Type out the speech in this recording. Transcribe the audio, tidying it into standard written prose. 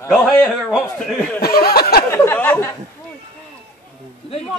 Go ahead, whoever wants to. Holy crap.